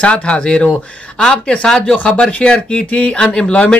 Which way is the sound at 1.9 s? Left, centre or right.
Left.